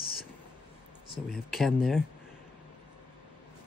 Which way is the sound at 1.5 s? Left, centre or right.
Centre.